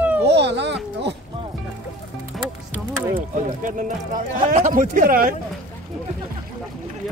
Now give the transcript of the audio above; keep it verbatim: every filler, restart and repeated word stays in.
Oh, a lot. Oh. Oh, still moving. គេនៅណាមួយទៀតហើយ។